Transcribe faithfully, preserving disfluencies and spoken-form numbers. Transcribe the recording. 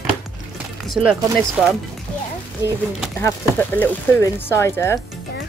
So look, on this one, Yeah. you even have to put the little poo inside her. Yeah.